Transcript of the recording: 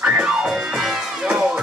Yo.